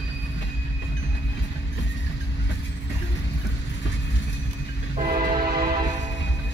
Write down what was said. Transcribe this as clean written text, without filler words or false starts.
(no speech)